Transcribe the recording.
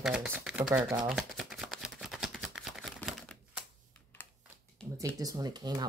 First for Virgo. I'm going to take this one that came out.